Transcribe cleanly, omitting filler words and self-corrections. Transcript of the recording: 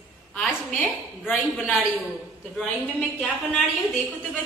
आज मैं ड्राइंग बना रही हूँ। तो ड्राइंग में मैं क्या बना रही हूँ देखो तो।